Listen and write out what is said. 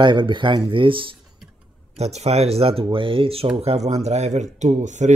Driver behind this that fires that way, so we have one driver, 2, 3.